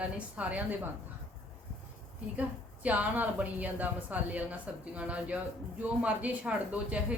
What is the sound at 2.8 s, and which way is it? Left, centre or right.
A woman's voice, right.